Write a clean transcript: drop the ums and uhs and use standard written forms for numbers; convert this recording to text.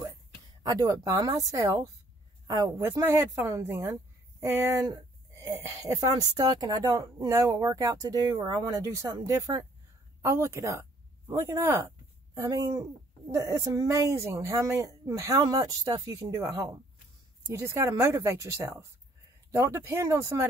I do it by myself with my headphones in, and if I'm stuck and I don't know a workout to do or I want to do something different, I'll look it up. Look it up. I mean, it's amazing how much stuff you can do at home. You just got to motivate yourself. Don't depend on somebody.